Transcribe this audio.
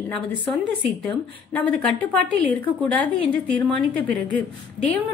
நமது சொந்த சித்தம் நமது கட்டுப்பாட்டில் இருக்கக்கூடாது என்று தீர்மானித்த பிறகு தேவனுடைய